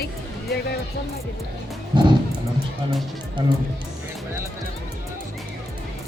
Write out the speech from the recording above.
Hello, hello, hello.